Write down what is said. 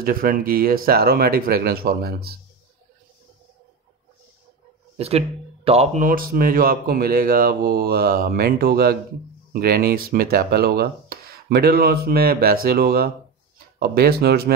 Different की है। Aromatic fragrance for men's. इसके टॉप नोट्स में जो आपको मिलेगा वो मिंट होगा, ग्रैनी स्मिथ एप्पल होगा, मिडिल नोट्स में बेसिल होगा और बेस नोट्स में।